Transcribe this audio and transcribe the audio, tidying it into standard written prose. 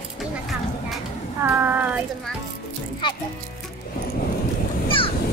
今完璧だ。はーい。ちょっと待って。はい。